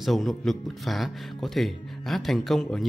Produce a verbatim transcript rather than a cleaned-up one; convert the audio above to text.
Giàu nội lực bứt phá, có thể hát thành công ở nhiều.